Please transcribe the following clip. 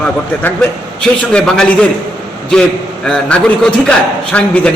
করতে থাকবে। সেই সঙ্গে বাঙালিদের যে নাগরিক অধিকার, সাংবিধানিক।